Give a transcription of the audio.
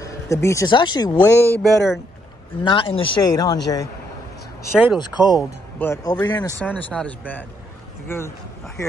The beach is actually way better not in the shade, huh, Jay? Shade was cold, but over here in the sun, it's not as bad. You go here.